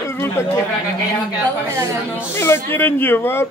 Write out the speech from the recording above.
Resulta que me la quieren llevar.